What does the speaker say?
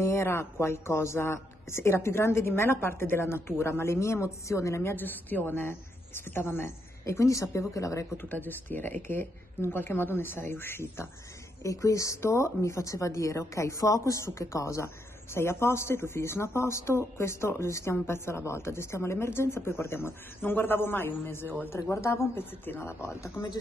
Era qualcosa, era più grande di me la parte della natura, ma le mie emozioni, la mia gestione spettava a me e quindi sapevo che l'avrei potuta gestire e che in un qualche modo ne sarei uscita. E questo mi faceva dire: ok, focus su che cosa? Sei a posto, i tuoi figli sono a posto, questo lo gestiamo un pezzo alla volta, gestiamo l'emergenza, poi guardiamo. Non guardavo mai un mese oltre, guardavo un pezzettino alla volta, come.